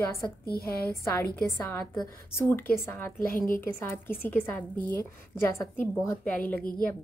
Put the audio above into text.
जा सकती है, साड़ी के साथ, सूट के साथ, लहंगे के साथ, किसी के साथ भी ये जा सकती, बहुत प्यारी लगेगी। आप।